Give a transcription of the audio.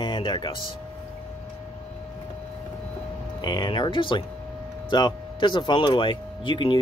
And there it goes. And now we're drizzling. So, just a fun little way you can use.